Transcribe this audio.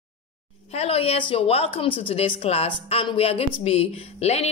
Hello, yes, you're welcome to today's class, and we are going to be learning.